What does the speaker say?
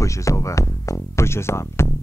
Pushes over, pushes up.